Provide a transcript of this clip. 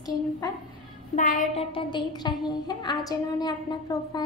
Screen पर biodata देख रहे हैं। आज इन्होंने अपना प्रोफाइल।